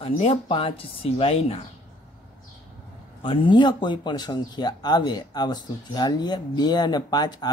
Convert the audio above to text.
અને 5 સિવાયના અન્ય કોઈ પણ સંખ્યા આવે, આ વસ્તુ ધ્યાન લઈએ. 2 અને 5.